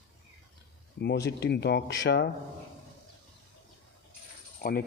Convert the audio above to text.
মসজিদটির নকশা অনেক।